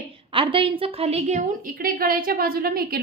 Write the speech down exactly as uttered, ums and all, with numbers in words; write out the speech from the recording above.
अर्धा इंच खाली घेऊन इकडे गळ्याच्या बाजूला मी केलं.